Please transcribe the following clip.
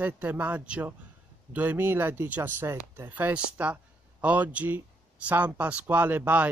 7 maggio 2017, festa oggi San Pasquale.